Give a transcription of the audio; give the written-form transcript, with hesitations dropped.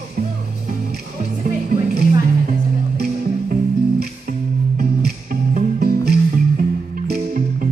Oh, it's a bit quicker. You're right, Heather, it's a little bit quicker.